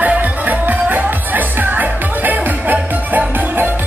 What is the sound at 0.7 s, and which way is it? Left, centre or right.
Music, right.